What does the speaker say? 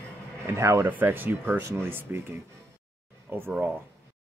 and how it affects you personally speaking, overall.